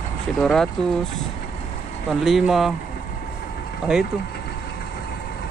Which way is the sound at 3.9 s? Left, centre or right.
Centre.